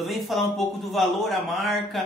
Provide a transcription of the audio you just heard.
Eu venho falar um pouco do valor, a marca.